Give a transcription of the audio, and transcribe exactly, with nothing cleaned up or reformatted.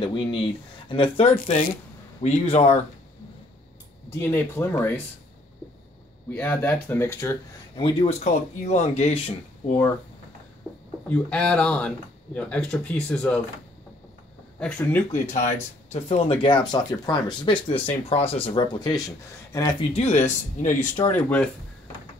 That we need. And the third thing, we use our D N A polymerase. We add that to the mixture, and we do what's called elongation, or you add on, you know, extra pieces of extra nucleotides to fill in the gaps off your primers. It's basically the same process of replication. And if you do this, you know, you started with